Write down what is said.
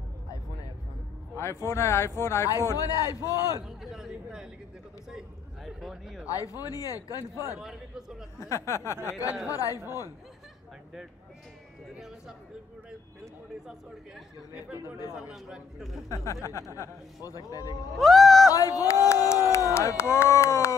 IPhone है, iPhone. IPhone है, iPhone, iPhone. IPhone है, आईफोन। आईफोन ही होगा। आईफोन ही है, confirm confirm iPhone. 100। हो सकता है, देखो। आईफोन। आईफोन।